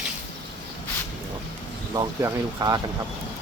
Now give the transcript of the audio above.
เดี๋ยวลองเครื่องให้ลูกค้ากันครับ